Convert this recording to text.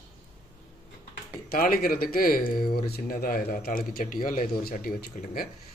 தாளிக்கிறதுக்கு ஒரு சின்னதாக ஏதாவது தாளிப்பு சட்டியோ இல்லை இது ஒரு சட்டி வச்சுக்கொள்ளுங்க.